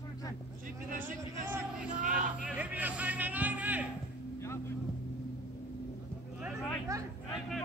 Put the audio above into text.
Schieb wieder, schieb wieder, schieb wieder! Ihr seid alleine! Ja, ruhig.